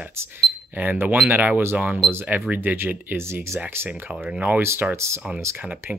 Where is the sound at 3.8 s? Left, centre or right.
Right.